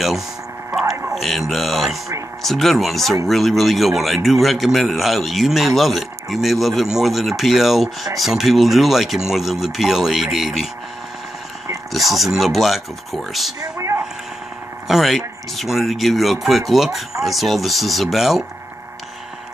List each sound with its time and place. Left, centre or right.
1.1 s speech: centre
11.9 s speech: centre
13.6 s speech: right
14.9 s speech: centre